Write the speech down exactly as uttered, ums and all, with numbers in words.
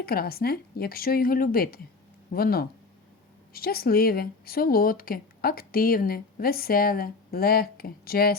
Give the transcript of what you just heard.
Прекрасне, якщо його любити. Воно щасливе, солодке, активне, веселе, легке, чесне.